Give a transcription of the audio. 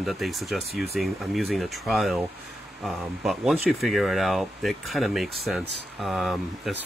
That they suggest using. I'm using a trial, but once you figure it out, it kind of makes sense as